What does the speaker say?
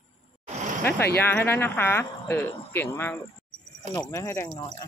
แม่ใส่ยาให้แล้วนะคะ เออ เก่งมากลูก ขนมแม่ให้แดงน้อยอะ